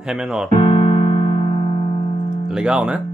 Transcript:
Ré menor. Legal, né?